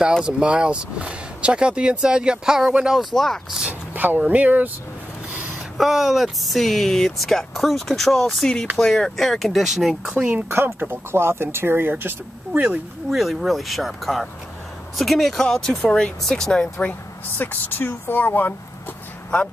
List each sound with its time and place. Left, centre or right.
0.2 s speech: centre
3.0 s speech: centre
3.6 s a sound: right
4.3 s speech: right
5.8 s speech: centre
10.3 s speech: right
13.1 s speech: centre
17.4 s speech: left